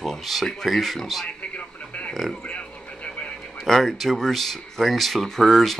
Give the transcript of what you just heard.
Sick patients. All right, tubers, thanks for the prayers.